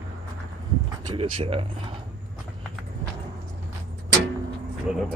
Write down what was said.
这个起来。